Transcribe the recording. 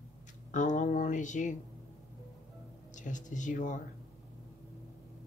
All I want is you, just as you are.